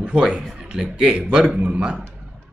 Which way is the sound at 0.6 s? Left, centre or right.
Centre.